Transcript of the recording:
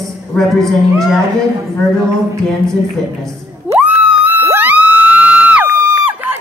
Representing Jagged Vertical Dance and Fitness.